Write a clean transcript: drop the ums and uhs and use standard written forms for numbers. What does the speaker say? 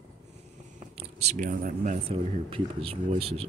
Let's be on that meth, I would hear people's voices.